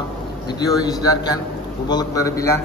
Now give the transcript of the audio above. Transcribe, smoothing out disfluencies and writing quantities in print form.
Videoyu izlerken bu balıkları bilen